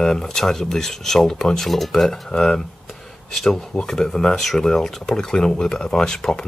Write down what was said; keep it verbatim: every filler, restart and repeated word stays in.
Um, I've tidied up these solder points a little bit. Um, still look a bit of a mess really. I'll, I'll probably clean them up with a bit of isoprop.